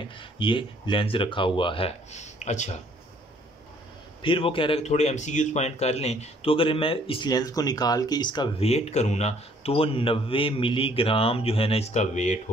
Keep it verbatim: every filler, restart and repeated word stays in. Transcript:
ये लेंस रखा हुआ है। अच्छा, फिर वो कह रहा है कि थोड़े M C Qs point कर लें, तो अगर मैं इस लेंस को निकाल के इसका वेट करूँ ना तो वो नब्बे मिलीग्राम जो है ना इसका वेट।